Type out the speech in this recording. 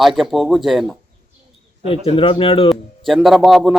Akepogu Jayanna. Chandrababu Naidu. Chandrababu.